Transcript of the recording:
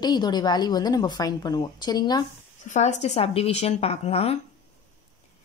இதோடைய வேல்யூ வந்து நம்ம ஃபைண்ட் பண்ணுவோம், சரிங்களா? ஃபர்ஸ்ட் சப்டிவிஷன் பார்க்கலாம்.